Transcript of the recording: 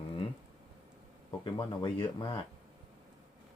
โปเกมอนเอาไว้เยอะมาก